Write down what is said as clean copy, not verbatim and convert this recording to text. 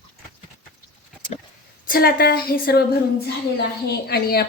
चला, आता हे सर्व भरून झालेलं आहे आणि.